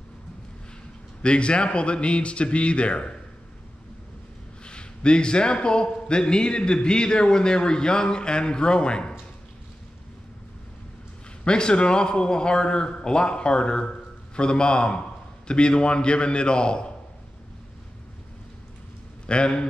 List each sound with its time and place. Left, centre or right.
1.2 s a man's voice: left
4.6 s a man's voice: left
11.4 s a man's voice: left
19.2 s a man's voice: left